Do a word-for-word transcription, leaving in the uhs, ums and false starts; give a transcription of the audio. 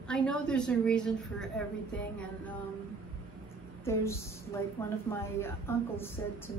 I know there's a reason for everything, and um, there's, like one of my uncles said to